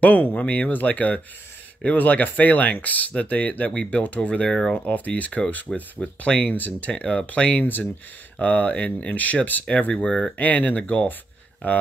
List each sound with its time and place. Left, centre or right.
0.0 s speech: left
4.5 s speech: centre
4.8 s speech: left